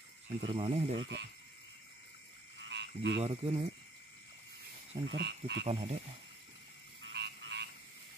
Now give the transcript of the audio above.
Senter maneh da eta. Diwarkeun we. Senter tutupan hade.